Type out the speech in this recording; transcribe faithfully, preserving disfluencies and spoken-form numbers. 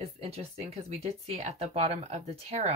It's interesting because we did see at the bottom of the tarot.